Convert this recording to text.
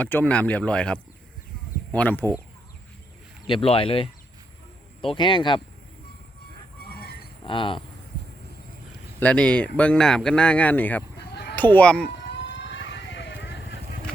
จมน้ำเรียบร้อยครับ หัวน้ำพุ เรียบร้อยเลย ตกแห้งครับ และนี่เบื้องน้ำกันหน้างานนี่ครับ ท่วม